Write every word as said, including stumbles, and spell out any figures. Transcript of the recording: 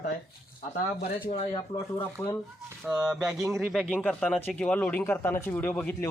आहे. आता बऱ्याच वेळा या प्लॉटवर आपण बॅगिंग रिबॅगिंग करतानाचे किंवा लोडिंग करतानाचे व्हिडिओ बघितले.